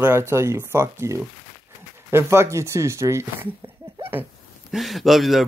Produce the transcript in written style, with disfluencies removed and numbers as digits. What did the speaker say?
I tell you, fuck you. And fuck you too, Street. Love you though.